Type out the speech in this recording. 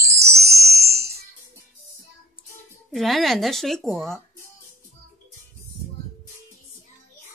软软的水果。